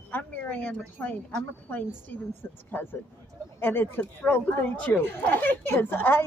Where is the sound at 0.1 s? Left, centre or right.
Left.